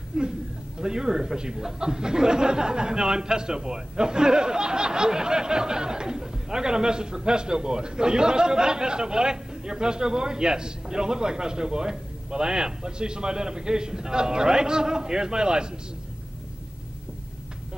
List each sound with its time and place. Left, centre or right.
0.1 s speech: centre